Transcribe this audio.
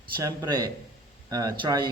Siyempre, trying.